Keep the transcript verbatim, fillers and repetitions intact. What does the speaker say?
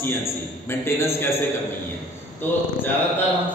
C N C maintenance कैसे करनी है। तो ज़्यादातर हम।